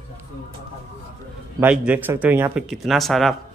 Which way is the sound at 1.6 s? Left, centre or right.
Centre.